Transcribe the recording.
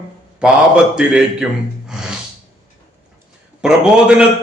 പാപത്തിലേക്കും. പ്രബോധന.